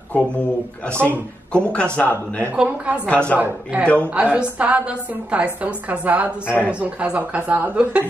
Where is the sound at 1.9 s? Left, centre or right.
Left.